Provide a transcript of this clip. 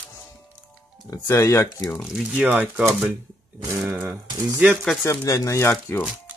Це як його, VDI кабель. Розетка ця, блядь, на як його.